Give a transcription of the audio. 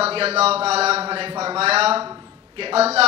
रज़ी अल्लाह तआला अन्हा ने फरमाया कि अल्लाह।